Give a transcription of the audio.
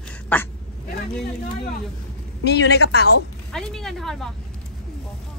ไป มีอยู่ในกระเป๋า อันนี้มีเงินทอนบ่